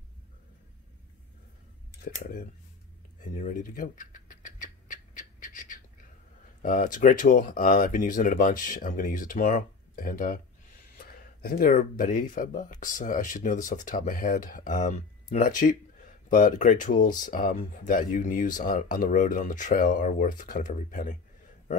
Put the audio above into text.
Fit right in, and you're ready to go. It's a great tool. I've been using it a bunch. I'm going to use it tomorrow, and I think they're about 85 bucks. I should know this off the top of my head. They're not cheap, but great tools that you can use on the road and on the trail are worth kind of every penny.